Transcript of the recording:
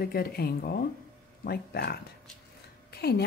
A good angle like that. Okay, now.